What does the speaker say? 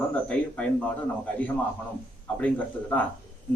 அந்த தயிர் பயன்பாடு நமக்கு அதிகமாகணும் அப்படிங்கிறதுக்கு தான்.